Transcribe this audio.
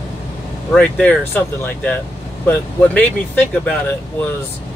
Right there, something like that. But what made me think about it was